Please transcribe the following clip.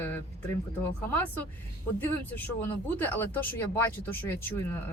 підтримку того Хамасу. Подивимося, що воно буде, але то, що я бачу, то, що я чую.